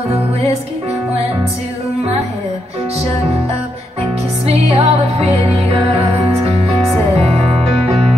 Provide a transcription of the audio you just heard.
The whiskey went to my head. Shut up and kiss me, all the pretty girls said.